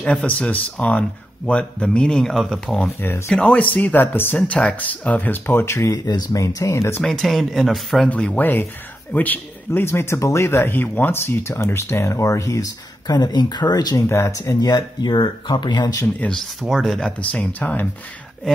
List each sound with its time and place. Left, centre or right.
0.0 s speech: centre
3.0 s speech: left
3.3 s speech: centre
4.4 s speech: centre; by 5.9 s left
6.0 s speech: left
7.0 s speech: centre
8.1 s speech: centre
9.7 s speech: left
13.0 s speech: left
13.9 s speech: left
14.4 s speech: left
16.2 s speech: centre
16.6 s speech: centre
17.0 s speech: centre